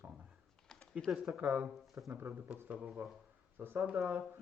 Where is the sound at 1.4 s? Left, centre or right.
Right.